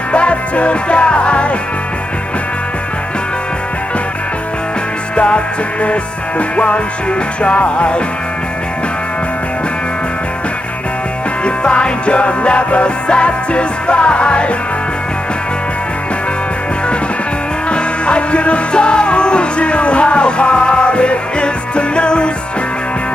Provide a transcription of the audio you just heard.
Better guy. You start to miss the ones you tried. You find you're never satisfied. I could have told you how hard it is to lose.